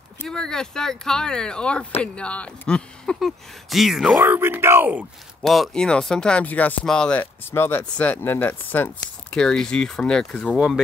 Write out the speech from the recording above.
People are going to start calling her an orphan dog. She's an orphan dog. Well, you know, sometimes you got to smell that scent, and then that scent carries you from there, because we're one big